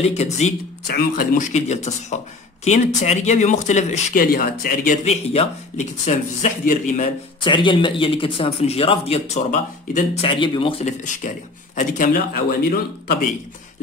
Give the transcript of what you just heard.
كتزيد تعمق هذا المشكل ديال التصحر. كاين التعريه بمختلف أشكالها، التعريه الريحيه اللي كتساهم في الزحف ديال الرمال، التعريه المائية اللي كتساهم في الانجراف ديال التربة. إذا التعريه بمختلف أشكالها، هذه كاملة عوامل طبيعية.